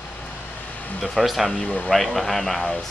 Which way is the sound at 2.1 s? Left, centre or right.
Centre.